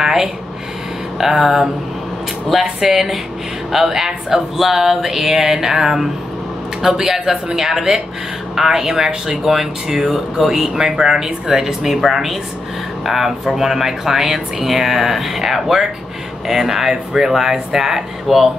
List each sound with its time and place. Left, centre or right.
0.0 s speech: centre